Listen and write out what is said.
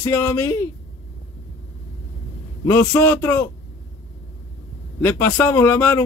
Decían a mí. Nosotros le pasamos la mano.